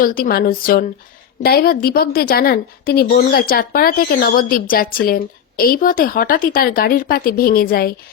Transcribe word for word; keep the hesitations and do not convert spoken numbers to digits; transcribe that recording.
চলতি মানুষজন। ড্রাইভার দীপক দে জানান, তিনি বনগাঁ চাঁদপাড়া থেকে নবদ্বীপ যাচ্ছিলেন। এই পথে হঠাৎই তার গাড়ির পাতি ভেঙে যায়।